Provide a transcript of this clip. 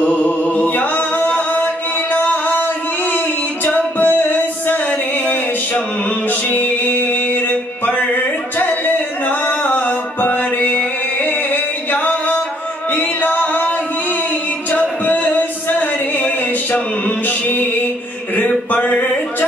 या इलाही जब सरे शमशीर पर चलना पड़े, या इलाही जब सरे शमशीर पर।